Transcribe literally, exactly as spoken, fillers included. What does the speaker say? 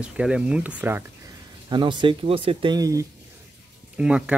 Porque ela é muito fraca. A não ser que você tenha uma